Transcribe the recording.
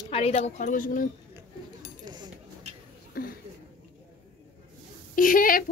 আর এই দেখো খরগোশগুলো।